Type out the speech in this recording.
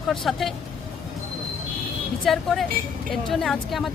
সাথে বিচার করে। এর জন্য আজকে আমাদের।